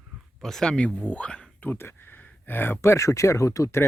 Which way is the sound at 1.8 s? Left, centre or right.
Left.